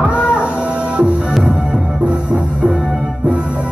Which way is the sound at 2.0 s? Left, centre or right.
Right.